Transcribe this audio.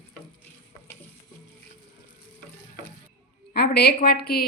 આપણે એક વાટકી.